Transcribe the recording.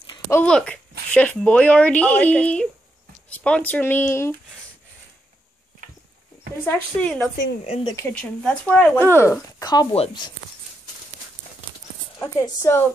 Oh, look. Chef Boyardee. Oh, okay. Sponsor me. There's actually nothing in the kitchen. That's where I went through. Cobwebs. Okay, so.